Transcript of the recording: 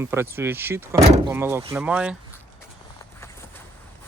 Працює чітко, помилок немає.